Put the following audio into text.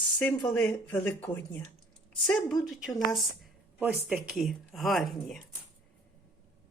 Символи Великодня. Це будуть у нас ось такі гарні.